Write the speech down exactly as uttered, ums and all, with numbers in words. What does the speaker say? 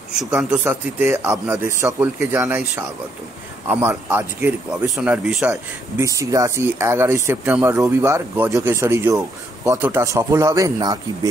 সুকান্ত শাস্ত্রীতে আপনাদের সকলকে জানাই স্বাগত। আমার আজকের গবেষণার বিষয় বৃশ্চিক রাশি এগারোই সেপ্টেম্বর রবিবার গজকেশরী যোগ কতটা সফল হবে নাকি।